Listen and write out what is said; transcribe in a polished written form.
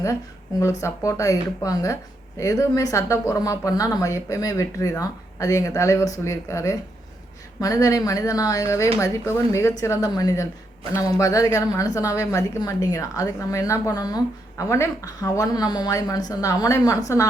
உங்களுக்கு சப்போர்ட்டாக இருப்பாங்க. எதுவுமே சட்டப்பூர்வமாக பண்ணால் நம்ம எப்பயுமே வெற்றி தான். அது எங்கள் தலைவர் சொல்லியிருக்காரு. மனிதனை மனிதனாகவே மதிப்பவன் மிகச்சிறந்த மனிதன். நம்ம பஜாஜ்காரன் மனுஷனாகவே மதிக்க மாட்டேங்கிறான். அதுக்கு நம்ம என்ன பண்ணணும்? அவனும் நம்ம மாதிரி மனுஷன்தான். அவனே மனுஷனா.